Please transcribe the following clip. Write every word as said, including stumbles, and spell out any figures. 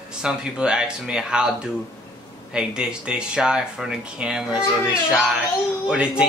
Some people ask me how do like they they shy in front of cameras, or they shy, or they think.